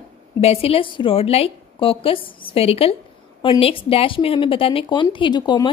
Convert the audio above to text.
Bacillus rod like, coccus spherical. और next dash में हमें बताना है कौन थे जो कॉमा